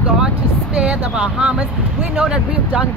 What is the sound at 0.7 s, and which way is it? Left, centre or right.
Speech, right.